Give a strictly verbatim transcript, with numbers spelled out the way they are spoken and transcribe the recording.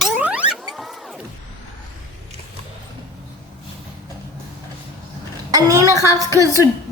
อันนี้นะครับคือสุด